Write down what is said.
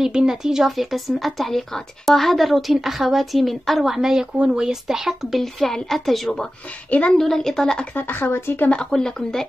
بالنتيجة في قسم التعليقات. وهذا الروتين أخواتي من أروع ما يكون ويستحق بالفعل التجربة. إذا دون الإطالة أكثر أخواتي، كما أقول لكم دائما.